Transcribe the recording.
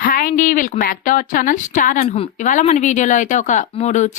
Hi అండి, welcome back to our channel Star and Home. ఇవాళ మన వీడియోలో అయితే ఒక 3.